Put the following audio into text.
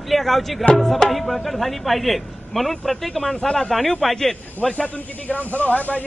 आपल्या गावची ग्रामसभा ही बळकट झाली पाहिजे, म्हणून प्रत्येक माणसाला जाणीव पाहिजे. वर्षातून किती ग्रामसभा व्हायला पाहिजे?